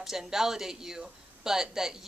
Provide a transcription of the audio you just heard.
And validate you, but that